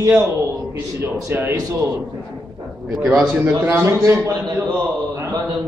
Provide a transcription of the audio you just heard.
O qué sé yo, o sea, eso. El que va haciendo el trámite. Son 42.